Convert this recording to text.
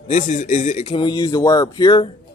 This is it, can we use the word pure?